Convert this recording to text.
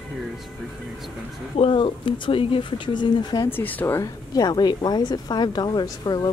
Here is freaking expensive. Well, that's what you get for choosing the fancy store. Yeah, wait, why is it $5 for a loaf?